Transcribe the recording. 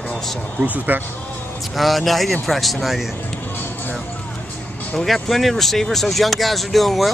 Also. Bruce is back? No, he didn't practice tonight either. No. But we got plenty of receivers. Those young guys are doing well.